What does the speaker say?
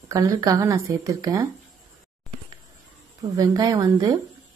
கலருக்காக நான் சேர்த்துருக்கேன். இப்போ வெங்காயம் வந்து